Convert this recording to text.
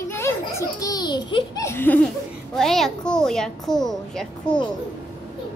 Chicky. Well, you're cool, you're cool, you're cool.